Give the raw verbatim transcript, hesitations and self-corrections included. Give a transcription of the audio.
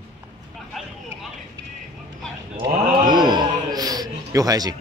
오, 이거 가야지.